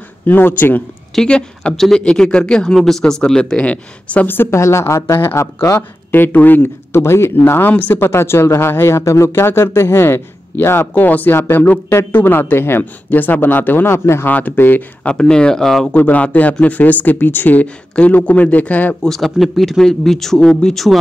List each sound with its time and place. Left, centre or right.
0.3 s speech: left
1.1 s speech: centre
4.4 s a woman's voice: left
5.8 s speech: left
13.9 s speech: left
14.2 s speech: left
15.0 s speech: centre
15.9 s speech: left
19.0 s speech: centre